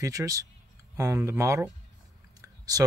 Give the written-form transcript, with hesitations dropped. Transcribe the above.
Features on the model. So.